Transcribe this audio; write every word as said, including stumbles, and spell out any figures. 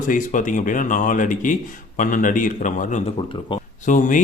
Size பார்த்திங்க அப்படின்னா நாலு அடிக்கு பன்னெண்டு அடி இருக்கிற மாதிரி வந்து கொடுத்துருக்கோம். So main.